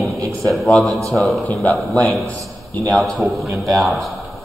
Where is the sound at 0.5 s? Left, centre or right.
Centre.